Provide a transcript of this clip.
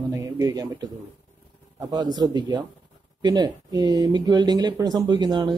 ഉപയോഗിക്കാൻ പറ്റത്തുള്ളൂ. അപ്പോൾ അത് ശ്രദ്ധിക്കുക. പിന്നെ ഈ മിഗ് വെൽഡിങ്ങിൽ എപ്പോഴും സംഭവിക്കുന്നതാണ്.